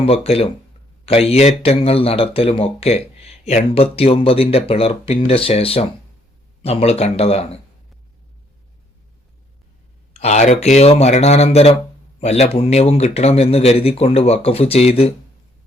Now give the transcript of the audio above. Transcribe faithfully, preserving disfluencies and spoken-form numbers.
വെക്കലും കയ്യേറ്റങ്ങൾ നടത്തലുമൊക്കെ എൺപത്തിയൊമ്പതിന്റെ പിളർപ്പിന്റെ ശേഷം നമ്മൾ കണ്ടതാണ്. ആരൊക്കെയോ മരണാനന്തരം വല്ല പുണ്യവും കിട്ടണമെന്ന് കരുതിക്കൊണ്ട് വഖഫ് ചെയ്ത്.